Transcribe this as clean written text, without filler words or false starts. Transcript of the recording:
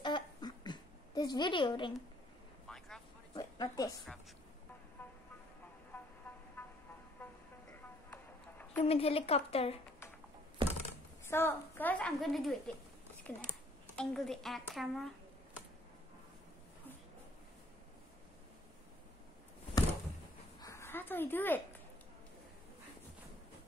This video ring. Wait, not this. Human helicopter. So, guys, I'm gonna do it. Just gonna angle the camera. How do I do it?